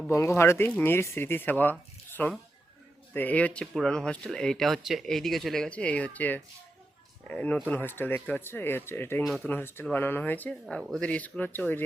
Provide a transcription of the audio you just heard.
বঙ্গভারতী মীর স্মৃতি সেবাশ্রম। তো এই হচ্ছে পুরানো হস্টেল, এইটা হচ্ছে এইদিকে চলে গেছে, এই হচ্ছে নতুন হোস্টেল দেখতে পাচ্ছ, এই হচ্ছে এটাই নতুন হোস্টেল বানানো হয়েছে। আর ওদের স্কুল হচ্ছে ওই।